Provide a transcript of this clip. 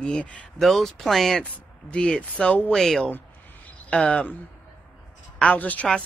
Again, those plants did so well. I'll just try.